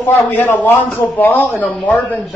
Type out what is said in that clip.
Far, we had a Lonzo Ball and a Marvin.